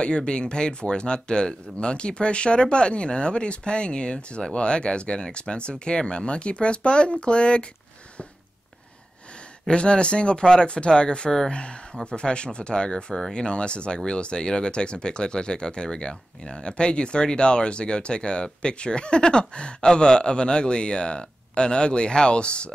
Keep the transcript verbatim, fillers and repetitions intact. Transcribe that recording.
You're being paid for is not the monkey press shutter button. You know, nobody's paying you. It's like, well, that guy's got an expensive camera. Monkey press button, click. There's not a single product photographer or professional photographer, you know, unless it's like real estate. You know, go take some pic, click, click, click. Okay, there we go. You know, I paid you thirty dollars to go take a picture of a of an ugly uh, an ugly house.